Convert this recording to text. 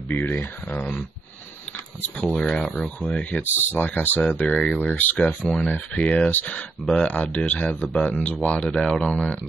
Beauty. Let's pull her out real quick. It's, like I said, the regular Scuf 1 FPS, but I did have the buttons whited out on it.